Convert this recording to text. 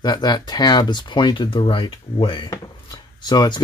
that that tab is pointed the right way. So it's